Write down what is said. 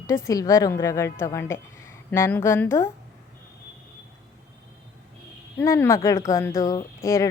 Silver ಉಂಗುರಗಳು ತೊಗೊಂಡೆ. ನನಗೊಂದು, ನನ್ನ ಮಗಳಿಗೊಂದು, ಎರಡು.